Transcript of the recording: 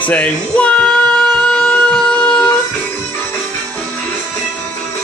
Say what?